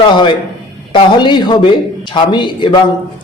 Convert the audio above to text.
হয়, তাহলেই হবে স্বামী এবং।